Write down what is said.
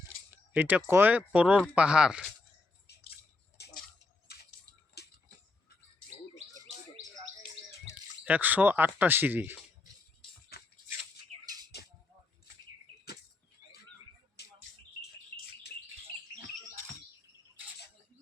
এটা কয় পরর পাহাড়। 108টা সিঁড়ি।